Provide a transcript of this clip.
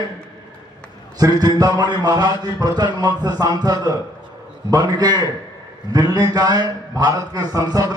श्री चिंतामणि महाराज जी प्रचंड मत से सांसद बन के दिल्ली जाएं, भारत के संसद।